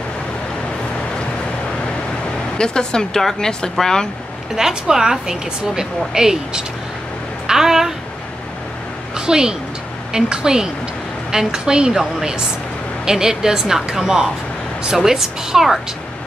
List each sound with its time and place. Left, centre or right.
2.5 s speech: left
3.2 s speech: centre
4.6 s a woman's voice: centre
7.4 s a sound: centre
9.1 s a sound: centre
10.1 s a woman's voice: centre